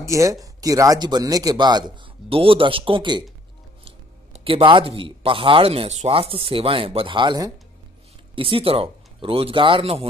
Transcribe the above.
है कि राज्य बनने के बाद 2 दशकों के बाद भी पहाड़ में स्वास्थ्य सेवाएं बदहाल हैं। इसी तरह रोजगार न होने।